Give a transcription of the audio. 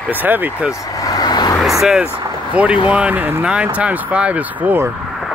It's heavy because it says 41 and 9 times 5 is 4.